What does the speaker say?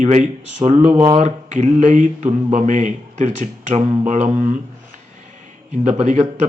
இவை சொல்லுவார்க்கில்லை துன்பமே. திருச்சிற்றம்பலம். இந்த பதிகத்தை.